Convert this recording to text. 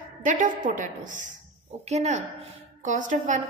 That of potatoes. ఓకేనా? Cost of 1.